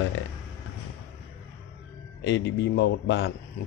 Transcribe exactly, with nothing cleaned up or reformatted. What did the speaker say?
A D B mode បាទ។